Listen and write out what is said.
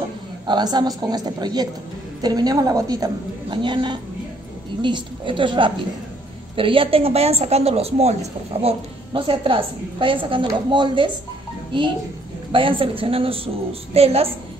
Avanzamos con este proyecto. Terminemos la botita mañana y listo. Esto es rápido. Pero ya vayan sacando los moldes, por favor. No se atrasen. Vayan sacando los moldes y vayan seleccionando sus telas.